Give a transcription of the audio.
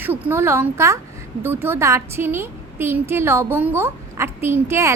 শুকনো লঙ্কা, দুটো দারচিনি, তিনটে লবঙ্গ আর তিনটে।